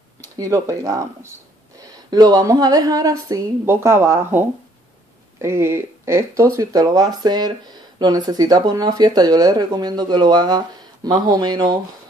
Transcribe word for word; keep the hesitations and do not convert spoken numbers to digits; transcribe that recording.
Y lo pegamos. Lo vamos a dejar así, boca abajo. Eh, esto, si usted lo va a hacer, lo necesita por una fiesta, yo le recomiendo que lo haga más o menos.